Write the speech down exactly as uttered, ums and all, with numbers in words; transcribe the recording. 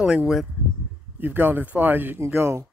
Dealing with, you've gone as far as you can go.